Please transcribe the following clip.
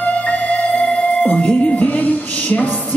О, верю, верю, счастье.